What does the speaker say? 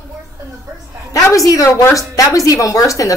That was even worse than the